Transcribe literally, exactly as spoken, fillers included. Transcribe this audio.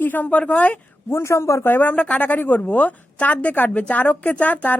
কি সম্পর্ক হয়? গুণ সম্পর্ক হয়। এবার আমরা কাটাকাটি করব, চার দিয়ে কাটবে, চার অক্ষে চার, চার।